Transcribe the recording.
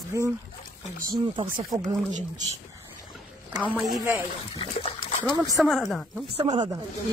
Vem. Tadinho, tava se afogando, gente. Calma aí, velho. Não precisa mais nadar, não precisa mais nadar.